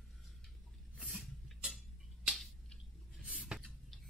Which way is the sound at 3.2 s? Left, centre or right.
Centre.